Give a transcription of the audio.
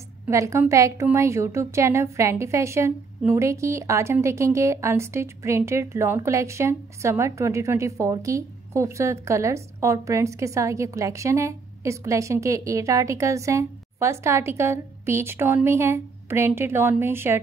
Welcome back to my YouTube channel Friendly Fashion Noore की। आज हम देखेंगे unstitch printed lawn collection summer 2024 की। खूबसूरत कलर्स और प्रिंट्स के साथ ये कलेक्शन है। इस कलेक्शन के 8 आर्टिकल्स हैं। First article peach tone में है, प्रिंटेड लॉन में शर्ट।